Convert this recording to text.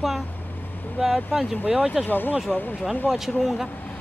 Panzvimbo yavo vachiita zvavanenge vachironga.